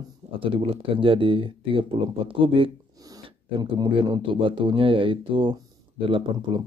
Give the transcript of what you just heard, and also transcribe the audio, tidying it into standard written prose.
atau dibulatkan jadi 34 kubik, dan kemudian untuk batunya yaitu 84